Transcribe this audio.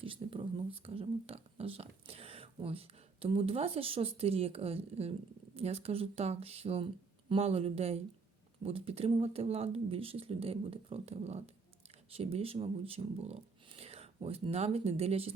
Невтішний прогноз, скажімо так, на жаль. Ось. Тому 26 рік, я скажу так, що мало людей будуть підтримувати владу, більшість людей буде проти влади. Ще більше, мабуть, чим було. Ось, навіть не дивлячись.